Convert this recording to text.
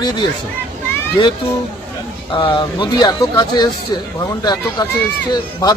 দিয়েছে। যেহেতু নদী এত কাছে এসছে, ভাঙনটা এত কাছে এসছে, বাঁধ।